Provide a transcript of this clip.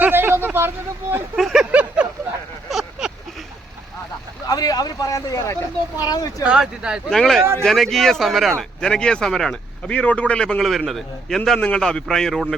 അവര് പറയാൻ തയ്യാറായില്ല. ഞങ്ങള് ജനകീയ സമരാണ്, ജനകീയ സമരാണ്. അപ്പൊ ഈ റോഡ് കൂടെ അല്ലേ നിങ്ങൾ വരുന്നത്? എന്താണ് നിങ്ങളുടെ അഭിപ്രായം ഈ റോഡിനെ?